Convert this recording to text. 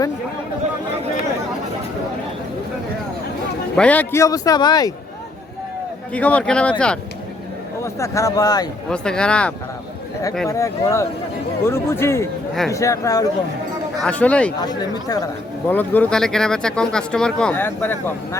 ভাইয়া কি অবস্থা ভাই, কি খবর কেনা বেচার? অবস্থা খারাপ ভাই। অবস্থা খারাপ। খারাপ একবারে। গরু পুছি 20,000 টাকা করে কম। আসলেই? আসলে মিথ্যা কথা না। বলদ গরু তাহলে কেনা বেচা কম, কাস্টমার কম। একবারে কম।